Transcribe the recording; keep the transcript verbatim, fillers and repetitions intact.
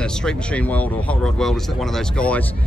The street machine world or hot rod world is that one of those guys.